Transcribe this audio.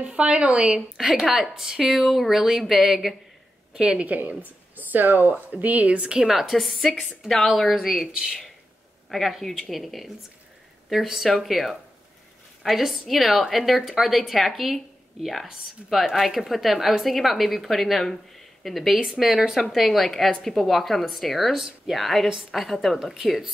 And finally, I got two really big candy canes. So these came out to $6 each. I got huge candy canes. They're so cute. I just, you know, and are they tacky? Yes, but I could put them, I was thinking about maybe putting them in the basement or something, like as people walk down the stairs. Yeah, I thought that would look cute.